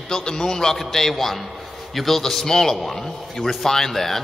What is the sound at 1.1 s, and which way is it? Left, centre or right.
A man's voice, centre.